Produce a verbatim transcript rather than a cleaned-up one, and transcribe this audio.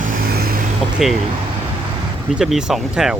โอเค นี่จะมีสองแถว